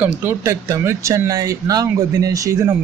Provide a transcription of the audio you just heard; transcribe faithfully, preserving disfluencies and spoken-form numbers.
Welcome to Tech Tamil Chennai. நான் உங்கள் தினேஷ். இது நம்ம